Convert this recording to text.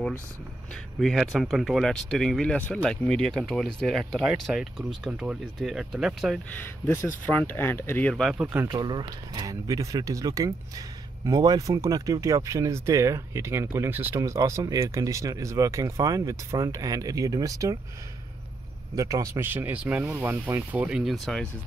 We had some control at steering wheel as well, like media control is there at the right side, cruise control is there at the left side. This is front and rear wiper controller, and beautifully it is looking. Mobile phone connectivity option is there. Heating and cooling system is awesome. Air conditioner is working fine with front and rear demister. The transmission is manual, 1.4 engine size is.